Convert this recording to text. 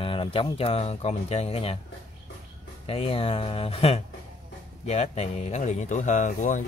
Làm trống cho con mình chơi nha cả nhà. Cái da ếch này gắn liền với tuổi thơ của.